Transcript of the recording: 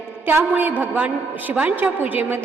त्यामुळे भगवान शिवांच्या पूजेमध्ये.